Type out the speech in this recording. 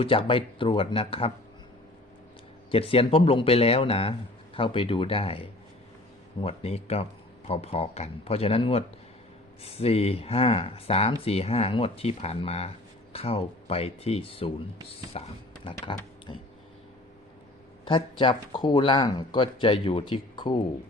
จากใบตรวจนะครับ เจ็ดเซียนผมลงไปแล้วนะ เข้าไปดูได้ งวดนี้ก็พอๆกัน เพราะฉะนั้นงวด 4 5 3 4 5 งวดที่ผ่านมาเข้าไปที่ 03 นะครับ ถ้าจับคู่ล่างก็จะอยู่ที่คู่